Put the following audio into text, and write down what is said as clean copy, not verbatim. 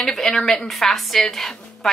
Kind of intermittent fasted by